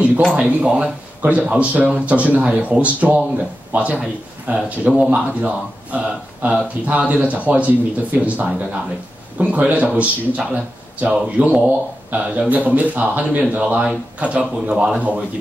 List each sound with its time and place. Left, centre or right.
0.4 s a man's voice: centre